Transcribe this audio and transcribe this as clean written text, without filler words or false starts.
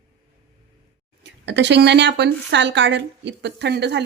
आता शेंगदाणे आपण साल काढल इतपत थंड झाले.